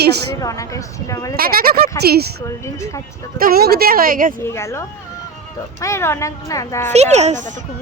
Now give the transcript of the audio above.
তারপরে রনাক এসেছিল, বলে একা একা খাচ্ছিস? কোল্ড ড্রিঙ্কস খাচ্ছিল। তো মুখ দেয়া হয়ে গেছে। দিয়ে গেল। তো মানে রনাক না, Serious? দাদাটা খুব।